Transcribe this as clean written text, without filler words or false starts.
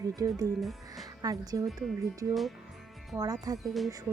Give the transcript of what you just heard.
Video দিই না। আর যেহেতু ভিডিও করা থাকে কিন্তু।